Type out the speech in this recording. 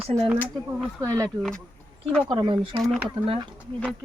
না না। প্রপোজ কইলা তুই। কি বা করম আমি সময় কথা না। এটা।